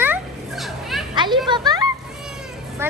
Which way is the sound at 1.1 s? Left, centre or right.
Centre.